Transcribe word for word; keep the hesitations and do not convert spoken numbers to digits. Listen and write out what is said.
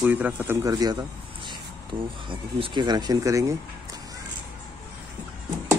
पूरी तरह ख़त्म कर दिया था। तो अब हम इसके कनेक्शन करेंगे।